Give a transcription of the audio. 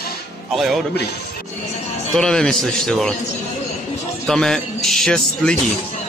Ale jo, dobrý. To nevymyslíš, ty vole. Tam je 6 lidí.